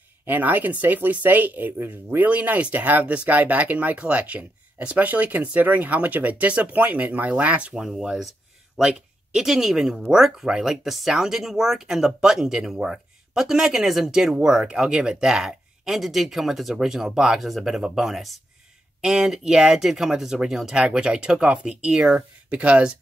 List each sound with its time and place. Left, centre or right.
0.3 s speech: right
7.7 s speech: centre; by 22.9 s right